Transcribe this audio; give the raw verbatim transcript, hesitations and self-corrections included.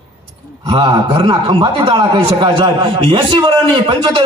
હા, ઘરના ખંભાતી તાળા કહી શકાય સાહેબ. એસી વર્ષની પંચોતેર.